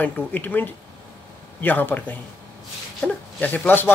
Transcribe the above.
It mean यहाँ पर कहीं है ना, जैसे +1।